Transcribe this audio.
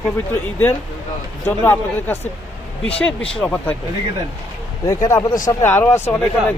পবিত্র ঈদের জন্য আপনাদের কাছে বিশেষ বিশেষ অফার থাকবে। তো এখানে আপনাদের সামনে আরো আছে অনেক অনেক।